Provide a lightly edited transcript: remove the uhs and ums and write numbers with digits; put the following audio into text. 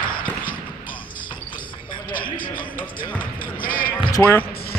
12.